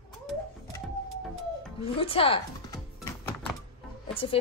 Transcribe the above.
Muta. That's your